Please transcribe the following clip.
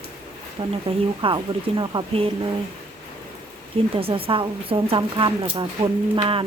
ตอนนี้ก็หิวข้าว บ่ได้กินฮอดข้าวเพลเลย กินแต่เช้าๆ สองสามคำ แล้วก็ฝนมา